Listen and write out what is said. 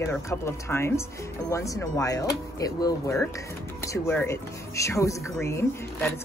A couple of times, and once in a while it will work to where it shows green that it's